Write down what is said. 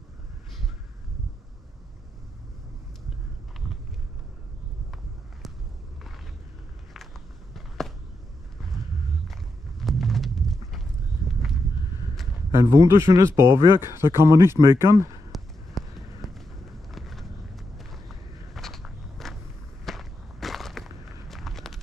Ein wunderschönes Bauwerk, da kann man nicht meckern.